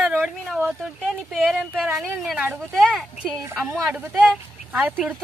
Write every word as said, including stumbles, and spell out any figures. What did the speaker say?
Road మీద పోతుంటే నీ పేరేం పేరు అని నేను అడిగితే, చి- అమ్మ అడిగితే అది తిడుతూ.